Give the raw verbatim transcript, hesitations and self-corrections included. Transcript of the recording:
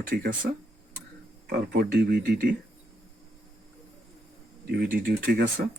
ঠিক আছে। তারপর ডিবিডিডি, ডিবিডিডি ঠিক আছে।